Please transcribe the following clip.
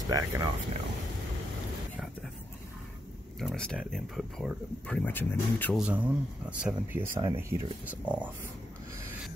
Backing off now. Got the thermostat input port pretty much in the neutral zone, about 7 psi, and the heater is off.